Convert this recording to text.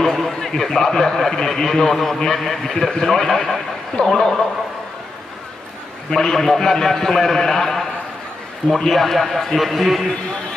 के साथ अकिने गेंदो नेट भीतर सेनोइना तो ओडो बड़ी मौका नेट समय रे मेना कुंडिया FC।